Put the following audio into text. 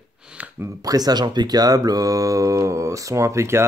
Pressage impeccable, son impeccable.